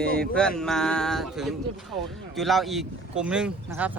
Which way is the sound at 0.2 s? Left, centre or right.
Centre.